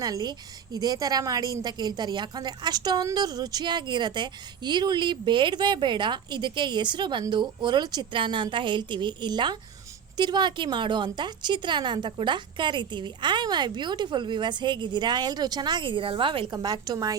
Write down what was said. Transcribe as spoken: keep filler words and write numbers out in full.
ನಲ್ಲಿ ಇದೇ ಥರ ಮಾಡಿ ಅಂತ ಕೇಳ್ತಾರೆ, ಯಾಕಂದರೆ ಅಷ್ಟೊಂದು ರುಚಿಯಾಗಿರತ್ತೆ. ಈರುಳ್ಳಿ ಬೇಡವೇ ಬೇಡ. ಇದಕ್ಕೆ ಹೆಸರು ಬಂದು ಒರಳು ಚಿತ್ರಾನ್ನ ಅಂತ ಹೇಳ್ತೀವಿ, ಇಲ್ಲ ತಿರ್ವಾಕಿ ಮಾಡೋ ಅಂತ ಚಿತ್ರಾನ್ನ ಅಂತ ಕೂಡ ಕರಿತೀವಿ. I my beautiful viewers, ಹೇಗಿದ್ದೀರಾ? ಎಲ್ಲರೂ ಚೆನ್ನಾಗಿದ್ದೀರಲ್ವಾ? Welcome back to my.